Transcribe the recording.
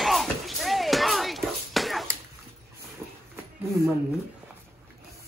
Ano man ni?